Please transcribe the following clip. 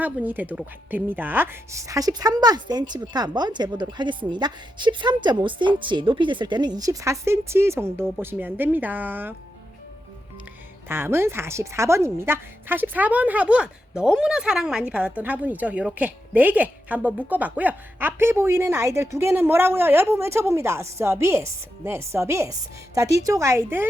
화분이 되도록 됩니다. 43번 센치부터 한번 재보도록 하겠습니다. 13.5cm, 높이 쟀을 때는 24cm 정도 보시면 됩니다. 다음은 44번입니다. 44번 화분 너무나 사랑 많이 받았던 화분이죠. 이렇게 4개 한번 묶어봤고요. 앞에 보이는 아이들 2개는 뭐라고요? 여러분 외쳐봅니다. 서비스. 네, 서비스. 자, 뒤쪽 아이들.